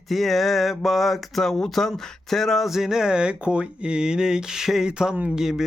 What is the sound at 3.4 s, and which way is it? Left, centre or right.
Speech, right.